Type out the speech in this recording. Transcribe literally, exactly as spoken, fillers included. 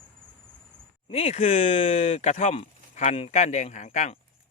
นี่คือกระท่อมพันธุ์ก้านแดงหางกั้ง